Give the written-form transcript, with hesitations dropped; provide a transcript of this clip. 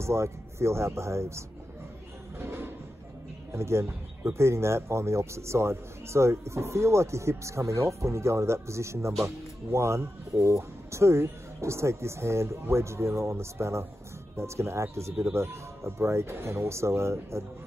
Like, feel how it behaves. And again, repeating that on the opposite side. So if you feel like your hip's coming off when you go into that position number 1 or 2, just take this hand, wedge it in on the spanner. That's going to act as a bit of a brake and also a